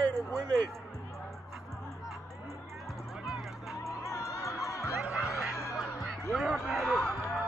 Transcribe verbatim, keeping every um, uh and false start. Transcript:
To win it. Yeah, baby.